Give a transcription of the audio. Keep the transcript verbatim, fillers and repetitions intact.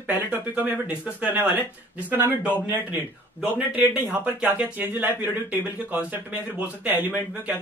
पहले टॉपिक को हम यहाँ पे डिस्कस करने वाले हैं जिसका नाम है Dobereiner triad. Dobereiner triad ने यहाँ पर क्या क्या चेंज लाए पीरियोडिक टेबल के कॉन्सेप्ट में या फिर बोल सकते हैं एलिमेंट में क्या।